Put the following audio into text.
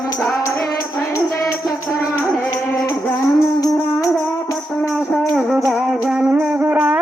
سارے پیندے چکراں دے۔ جنم گراں دا پٹنہ صاحب دا، جنم گراں۔